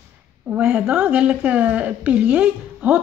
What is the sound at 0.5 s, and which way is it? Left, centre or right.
Speech, centre.